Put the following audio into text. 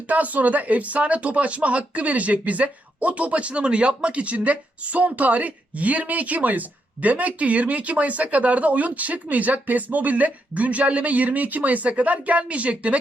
Sonra da efsane top açma hakkı verecek bize. O top açılımını yapmak için de son tarih 22 Mayıs. Demek ki 22 Mayıs'a kadar da oyun çıkmayacak. PES Mobile'de güncelleme 22 Mayıs'a kadar gelmeyecek demek.